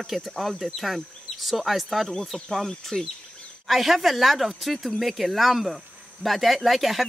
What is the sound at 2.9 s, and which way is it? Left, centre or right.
Speech, left.